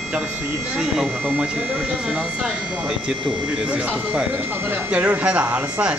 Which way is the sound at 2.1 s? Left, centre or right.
Centre.